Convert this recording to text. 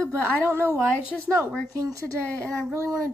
But I don't know why it's just not working today, and I really want to